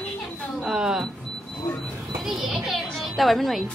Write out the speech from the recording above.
Ờ. Cái dĩa cho em đi. Tao bánh mì.